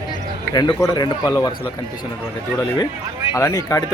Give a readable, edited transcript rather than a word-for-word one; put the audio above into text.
రెండు కూడా రెండు పళ్ళ వరుసలో కనిపిస్తున్నటువంటి దూడలు ఇవి. అలానే ఈ కాడితో.